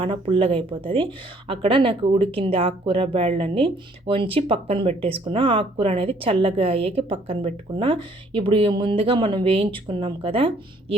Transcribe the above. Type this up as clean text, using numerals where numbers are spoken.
పుల్లగా అయిపోతుంది. అక్కడ నాకు ఉడికింది ఆకుకూర బ్యాళ్ళన్నీ వంచి పక్కన పెట్టేసుకున్నా. ఆకుకూర అనేది చల్లగా అయ్యేకి పక్కన పెట్టుకున్నా. ఇప్పుడు ముందుగా మనం వేయించుకున్నాం కదా, ఈ